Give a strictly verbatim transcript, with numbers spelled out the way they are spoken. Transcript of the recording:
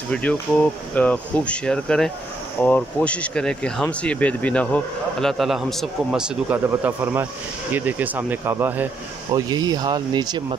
Video को खूब share करें और कोशिश करें कि हमसे ये बेअदबी ना हो। अल्लाह ताला हम सबको मस्जिदों का अदब अता फ़रमाए। ये देखें सामने काबा है और यही हाल नीचे।